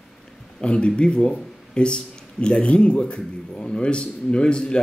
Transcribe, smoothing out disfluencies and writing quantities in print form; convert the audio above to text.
Ande bivo es la lingua ke bivo, no es